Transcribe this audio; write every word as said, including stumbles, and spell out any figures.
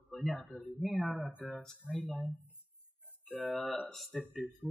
Banyak, ada linear, ada skyline, ada step default.